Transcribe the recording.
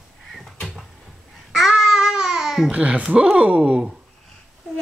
Bravo!